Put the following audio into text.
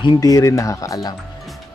Hindi rin nakakaalam.